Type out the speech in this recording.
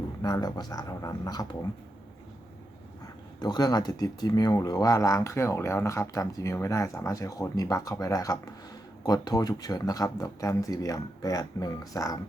หน้าเลือกภาษาเท่านั้นนะครับผม ตัวเครื่องอาจจะติด Gmail หรือว่าล้างเครื่องออกแล้วนะครับจำ Gmail ไม่ได้สามารถใช้โค้ดนี้บักเข้าไปได้ครับ กดโทรฉุกเฉินนะครับ ดอกจันสี่เหลี่ยม813